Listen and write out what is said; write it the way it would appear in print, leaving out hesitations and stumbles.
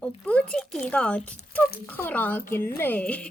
뿌지기가 틱토커라길래.